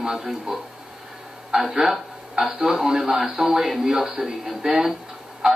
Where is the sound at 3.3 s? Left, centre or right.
Right.